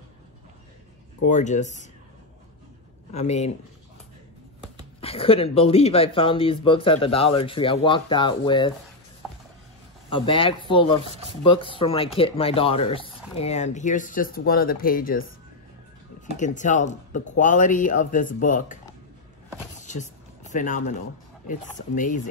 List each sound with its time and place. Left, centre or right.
1.2 s speech: left
3.1 s speech: centre
5.0 s speech: centre
10.0 s speech: centre
16.3 s speech: left
19.8 s a sound: left
21.5 s speech: left